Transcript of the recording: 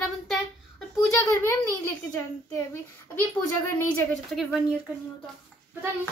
बनता है। और पूजा घर भी हम नहीं लेके जाते अभी, अभी पूजा घर नहीं जाएगा जब तक ये 1 ईयर का नहीं होता, पता नहीं।